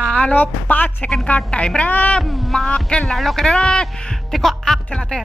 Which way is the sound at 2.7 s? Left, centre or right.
Left.